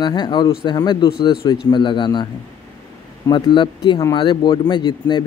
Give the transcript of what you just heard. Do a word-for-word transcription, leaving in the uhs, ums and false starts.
है और उसे हमें दूसरे स्विच में लगाना है। मतलब कि हमारे बोर्ड में जितने।